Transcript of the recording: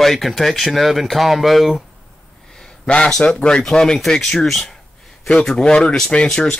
Convection oven combo. Nice upgrade plumbing fixtures, filtered water dispensers,